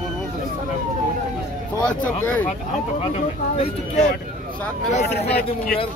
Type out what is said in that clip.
फवाद साहब गए। हम तो खादिम हैं। नहीं तो क्या साथ में खादिम हूँ यार।